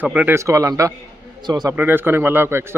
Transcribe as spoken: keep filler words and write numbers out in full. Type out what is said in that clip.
Separate వేసుకోవాలంట. So separate వేసుకొని మళ్ళీ ఒక ఎక్స్ట్రా.